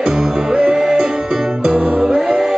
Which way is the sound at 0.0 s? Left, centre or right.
Centre.